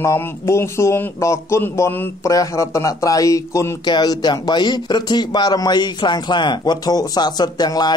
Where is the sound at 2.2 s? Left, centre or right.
Left.